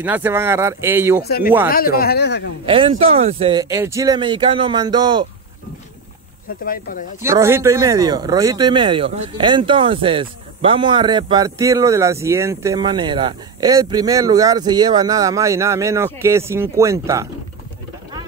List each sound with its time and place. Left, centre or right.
0.0 s speech: centre
1.7 s speech: left
2.6 s speech: right
6.6 s speech: left
7.2 s speech: centre